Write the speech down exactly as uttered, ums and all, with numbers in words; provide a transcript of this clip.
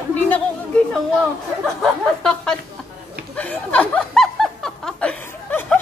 Hindi na ko ginawa.